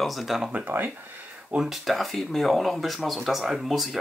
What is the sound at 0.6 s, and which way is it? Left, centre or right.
Speech, right.